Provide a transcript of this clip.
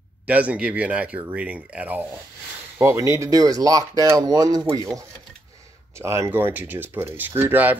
Doesn't give you an accurate reading at all. What we need to do is lock down one wheel, which I'm going to just put a screwdriver.